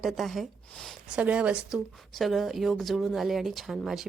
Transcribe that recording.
आहे. सगळ्या वस्तू, सगळं योग जुळून आले आणि छान माझी.